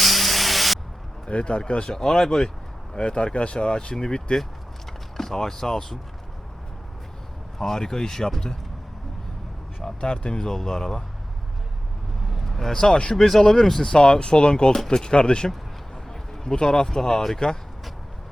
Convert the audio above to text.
Evet arkadaşlar. Alright buddy. Evet arkadaşlar, araç şimdi bitti. Savaş sağ olsun. Harika iş yaptı. Şu an tertemiz oldu araba. Savaş, şu bezi alabilir misin sağ sol ön koltuktaki kardeşim? Bu taraf da harika.